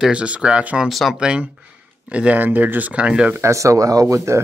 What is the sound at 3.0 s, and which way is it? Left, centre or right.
Speech, centre.